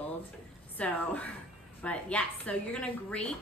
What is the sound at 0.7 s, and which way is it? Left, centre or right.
A woman's voice, centre.